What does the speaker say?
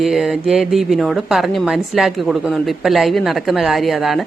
ജയദീപിനോട് പറഞ്ഞ് മനസ്സിലാക്കി കൊടുക്കുന്നുണ്ട്. ഇപ്പം ലൈവിൽ നടക്കുന്ന കാര്യം അതാണ്.